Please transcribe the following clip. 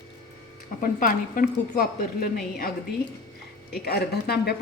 आपण पाणी पण खूप वापरलं नाही, अगदी एक अर्धा तांब्या.